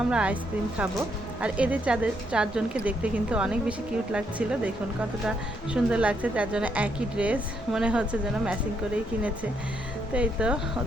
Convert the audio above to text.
আমরা আইসক্রিম খাবো। আর এদের চারজনকে দেখতে কিন্তু অনেক বেশি কিউট লাগছিল। দেখুন কতটা সুন্দর লাগছে, চারজনে একই ড্রেস, মনে হচ্ছে যেন ম্যাচিং করেই কিনেছে। তো এই তো।